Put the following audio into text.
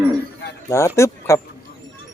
หนาตึ๊บครับ